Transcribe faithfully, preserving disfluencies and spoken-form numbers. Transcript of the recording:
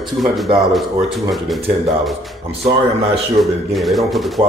two hundred dollars or two hundred and ten dollars. I'm sorry, I'm not sure, but again, they don't put the quality.